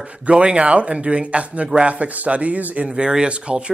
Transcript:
Going out and doing ethnographic studies in various cultures.